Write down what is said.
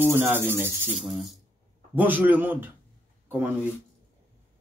Kowona remèsye mwen. Bonjou lemond, kòman nou ye?